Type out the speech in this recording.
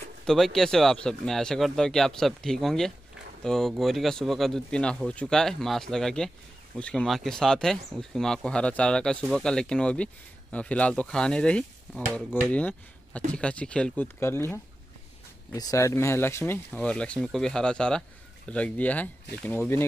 तो भाई कैसे हो आप सब? मैं आशा करता हूँ कि आप सब ठीक होंगे। तो गोरी का सुबह का दूध पीना हो चुका है, मांस लगा के उसके माँ के साथ है। उसकी माँ को हरा चारा का सुबह का, लेकिन वो अभी फ़िलहाल तो खा नहीं रही। और गोरी ने अच्छी खासी खेल कूद कर ली है। इस साइड में है लक्ष्मी, और लक्ष्मी को भी हरा चारा रख दिया है, लेकिन वो भी नहीं।